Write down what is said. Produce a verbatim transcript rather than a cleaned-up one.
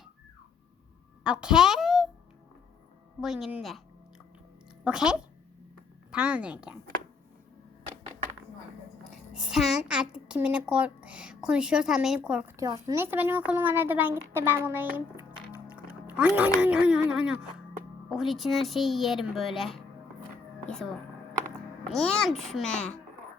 Okey. Bu İngilizce. Okey. Tamam demek yani. Sen artık kimine kork konuşuyorsan beni korkutuyorsun. Neyse, benim okulum var, hadi ben gittim, ben olayım. Ay ay ay ay ay ay. Okul için her şeyi yerim böyle. Neyse bu. Niye düşme?